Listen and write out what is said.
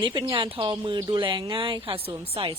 นี่เป็นงานทอมือดูแลง่ายค่ะ สวมใส่